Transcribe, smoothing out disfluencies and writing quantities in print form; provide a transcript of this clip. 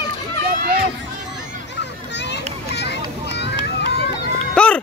Tur.